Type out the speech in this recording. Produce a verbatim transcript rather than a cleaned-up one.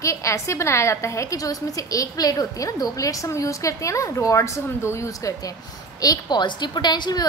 कि ऐसे बनाया जाता है कि जो इसमें से एक प्लेट होती है ना, दो प्लेट्स हम यूज़ करते हैं ना, रॉड्स हम दो यूज़ करते हैं, एक पॉजिटिव पोटेंशियल भी।